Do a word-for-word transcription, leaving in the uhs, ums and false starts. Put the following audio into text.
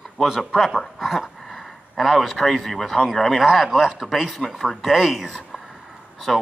Was a prepper. And I was crazy with hunger. I mean, I had left the basement for days. So.